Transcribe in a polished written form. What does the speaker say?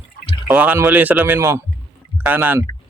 Hawakan mo ulit yung salamin mo. Kanan.